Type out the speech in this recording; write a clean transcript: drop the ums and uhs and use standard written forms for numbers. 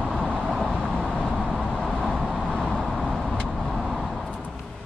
(no speech)